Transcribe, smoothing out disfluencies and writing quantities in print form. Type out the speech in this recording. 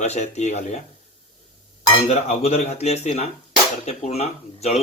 आहेत ती घालूया, कारण जर अगोदर घातली असती ना तर ते पूर्ण जळून.